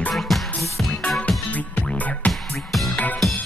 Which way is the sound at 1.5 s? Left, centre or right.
Left.